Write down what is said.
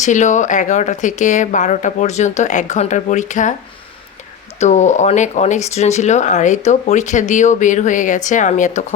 ছিল 11টা থেকে 12টা পর্যন্ত 1 ঘন্টার পরীক্ষা। তো অনেক অনেক স্টুডেন্ট ছিল। আর এই তো পরীক্ষা দিয়েও বের হয়ে গেছে। আমি এতক্ষণ।